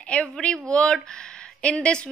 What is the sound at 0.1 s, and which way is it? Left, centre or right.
A woman's voice, left.